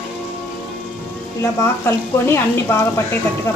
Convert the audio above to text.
ఇలా బాగా కలుపుకొని అన్నీ బాగా పట్టేటట్టుగా.